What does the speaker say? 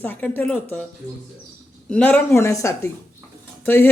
झाकण ठेवलं होतं नरम होण्यासाठी. तर हे.